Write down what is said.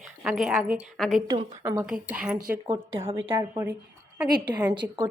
আগে আগে আগে একটু আমাকে একটু হ্যান্ডশেক করতে হবে, তারপরে আগে একটু হ্যান্ডশেক।